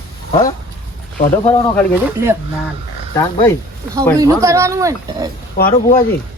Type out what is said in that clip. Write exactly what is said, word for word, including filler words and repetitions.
હા, ઓઢો ફરવાનો ખાલી કેજે. ના. તાન ભાઈ. હગું કરવાનું હોય ને. વારો બુવાજી.